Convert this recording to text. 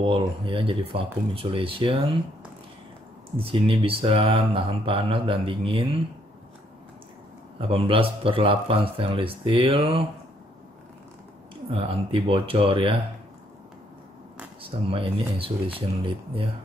Wall ya, jadi vacuum insulation. Di sini bisa nahan panas dan dingin. 18/8 stainless steel, anti bocor ya. Sama ini insulation lid ya.